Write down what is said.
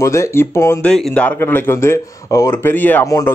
போது இப்போ வந்து இந்த அறக்கட்டளைக்கு வந்து ஒரு பெரிய அமௌண்ட்.